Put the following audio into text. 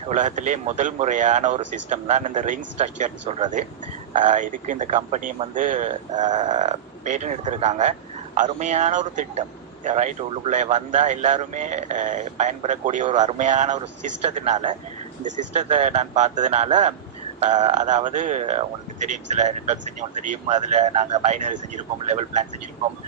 உலகத்திலே முதல் முறையான ஒரு சிஸ்டம் தான் இந்த ரிங் ஸ்ட்ரக்சர்னு சொல்றது. இதுக்கு இந்த கம்பெனி வந்து பேட்டன் எடுத்திருக்காங்க. அருமையான ஒரு திட்டம், ரைட்? உள்ளுக்குள்ளே வந்தா எல்லாருமே பயன்பெறக்கூடிய ஒரு அருமையான ஒரு சிஸ்டத்தினால, இந்த சிஸ்டத்தை நான் பார்த்ததுனால, அதாவது உங்களுக்கு தெரியும், சில நெட்வொர்க் செஞ்சவங்களுக்கு தெரியும், அதுல நாங்க பைனரி செஞ்சிருப்போம், லெவல் பிளான் செஞ்சிருப்போம்.